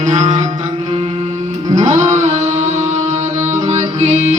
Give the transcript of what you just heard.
સનાતન ધર્મ કી.